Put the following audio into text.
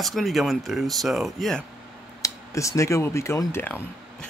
That's going to be going through, so yeah. This nigga will be going down.